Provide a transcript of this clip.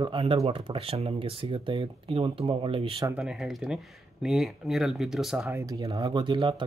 Under water protection ನಮಗೆ ಸಿಗುತ್ತೆ. ಇದು ಒಂದು ತುಂಬ ಒಳ್ಳೆಯ ವಿಷಯ ಅಂತಲೇ ಹೇಳ್ತೀನಿ. ನೀರಲ್ಲಿ ಬಿದ್ದರೂ ಸಹ ಇದು ಏನಾಗೋದಿಲ್ಲ.